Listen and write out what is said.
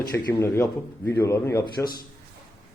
Çekimleri yapıp videolarını yapacağız.